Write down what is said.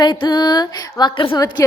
आहे तू? वाकर सोबत खेळ.